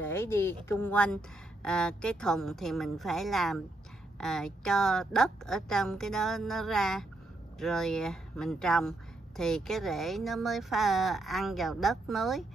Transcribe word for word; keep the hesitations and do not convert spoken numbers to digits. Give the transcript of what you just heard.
Để đi chung quanh à, cái thùng thì mình phải làm à, cho đất ở trong cái đó nó ra, rồi mình trồng thì cái rễ nó mới pha, ăn vào đất mới.